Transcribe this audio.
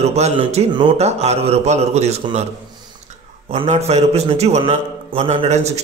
రూపాయల నుంచి 160 రూపాయల వరకు తీసుకున్నారు. 105 రూపీస్ నుంచి 160.